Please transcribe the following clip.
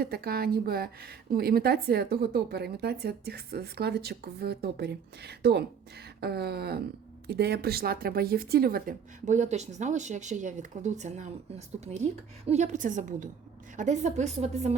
Така ніби, ну, імітація того топера, імітація тих складочок в топері. То ідея прийшла, треба її втілювати. Бо я точно знала, що якщо я відкладу це на наступний рік, ну, я про це забуду. А десь записувати за